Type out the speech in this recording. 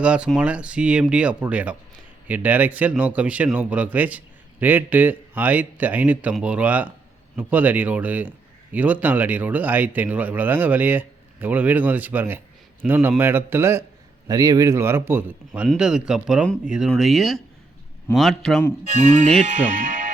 அட்டகாசமான CMD approved இடம். இது direct sale, no commission, no brokerage. Rate 1550 ரூபா. 30 அடி ரோடு, 24 அடி ரோடு 1500 ரூவா. இவ்வளோதாங்க விலையே. எவ்வளோ வீடுங்க வந்துச்சு பாருங்கள். இன்னும் நம்ம இடத்துல நிறைய வீடுகள் வரப்போகுது. வந்ததுக்கப்புறம் இதனுடைய மாற்றம், முன்னேற்றம்.